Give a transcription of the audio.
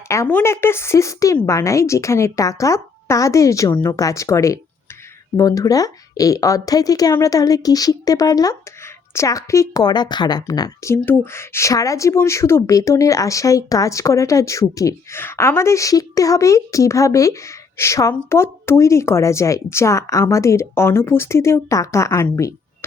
এমন একটা সিস্টেম বানায় যেখানে টাকা তাদের জন্য কাজ করে। বন্ধুরা, এই অধ্যায় থেকে আমরা তাহলে কি শিখতে পারলাম? চাকরি করা খারাপ না, কিন্তু সারা জীবন শুধু বেতনের আশায় কাজ করাটা ঝুঁকির। আমাদের শিখতে হবে কিভাবে সম্পদ তৈরি করা যায় যা আমাদের অনুপস্থিতিতেও টাকা আনবে।